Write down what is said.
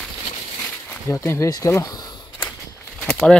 Já tem vezes que ela aparece.